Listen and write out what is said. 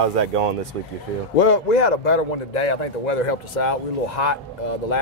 How's that going this week, you feel? Well, we had a better one today. I think the weather helped us out. We were a little hot the last.